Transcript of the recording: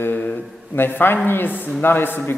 Najfajniej jest znaleźć sobie